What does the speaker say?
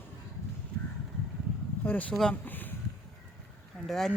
ஒரு சுகம். ரெண்டு.